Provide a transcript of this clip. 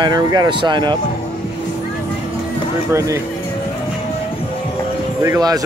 We got our sign up. Free Britney. Legalize.